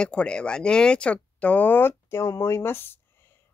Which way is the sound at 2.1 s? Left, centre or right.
Left.